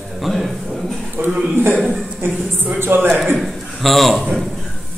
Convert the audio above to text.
قول له ال switch ولا يعمل. آه.